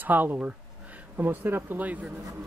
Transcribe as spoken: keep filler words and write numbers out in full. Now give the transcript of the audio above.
Hollower. I'm gonna set up the laser.